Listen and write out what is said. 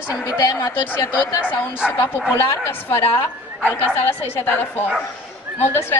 Us invitem a tots i a totes a un sopar popular que es farà al Casal La Sageta de Foc. Moltes gràcies.